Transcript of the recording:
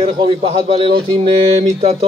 ירחו מפחד בלילות הנה מיתתו.